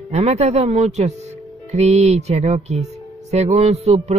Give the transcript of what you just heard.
Ha matado a muchos Cree y Cherokees, según su